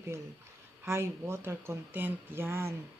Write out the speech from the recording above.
High water content yan.